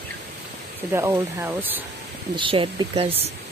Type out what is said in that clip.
To the old house in the shed because